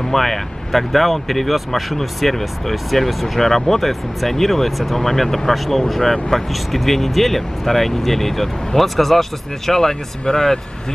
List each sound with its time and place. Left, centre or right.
0.1 s speech: centre